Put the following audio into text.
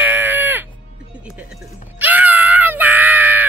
Yes.